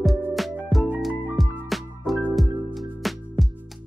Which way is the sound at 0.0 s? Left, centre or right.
Centre.